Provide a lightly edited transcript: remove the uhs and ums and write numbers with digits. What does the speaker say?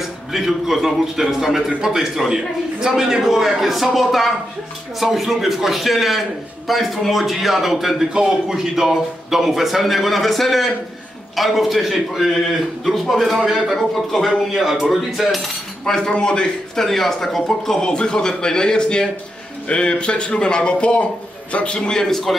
Bliziutko znowu 400 metrów po tej stronie. Co by nie było, jak jest sobota, są śluby w kościele, państwo młodzi jadą tędy koło kuźni do domu weselnego na wesele, albo wcześniej drużbowie zamawiają taką podkowę u mnie, albo rodzice państwa młodych. Wtedy ja z taką podkową wychodzę tutaj na jezdnię, przed ślubem albo po, zatrzymujemy z kolei.